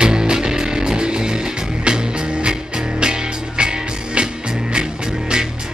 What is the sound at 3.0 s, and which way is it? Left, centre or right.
Music, right.